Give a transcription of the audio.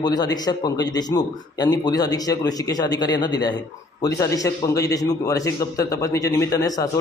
Police अधीक्षक पंकज देशमुख यांनी police अधीक्षक ऋषिकेश अधिकारी यांना दिले आहेत. पोलीस अधीक्षक पंकज देशमुख वार्षिक दप्तर तपासणीच्या निमित्ताने सासवड.